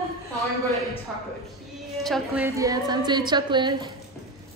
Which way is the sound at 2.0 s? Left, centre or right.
Centre.